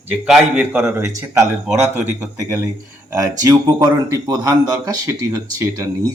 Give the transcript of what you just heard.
যে কাই বের করা রয়েছে, তালের বড়া তৈরি করতে গেলে যে উপকরণটি প্রধান দরকার সেটি হচ্ছে এটা নিয়ে।